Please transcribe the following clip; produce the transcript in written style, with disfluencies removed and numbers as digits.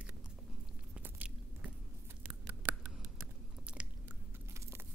(no speech)